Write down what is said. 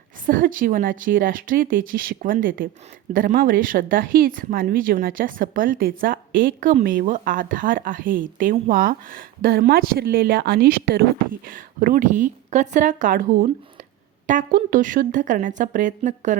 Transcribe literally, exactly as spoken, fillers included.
सहजीवनाची, राष्ट्रीयतेची शिकवण देते. धर्मावरील श्रद्धा हीच मानवी जीवनाच्या सफलतेचा एकमेव आधार आहे. तेव्हा धर्मात शिरलेल्या अनिष्ट रूढी रूढी कचरा काढून टाकून तो शुद्ध करण्याचा प्रयत्न कर.